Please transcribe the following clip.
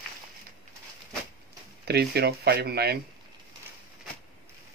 3059.